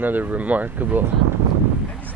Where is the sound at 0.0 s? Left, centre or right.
Right.